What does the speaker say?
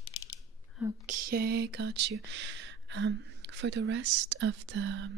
Okay, got you. For the rest of the